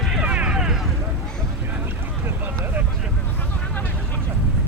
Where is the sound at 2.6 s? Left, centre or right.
Right.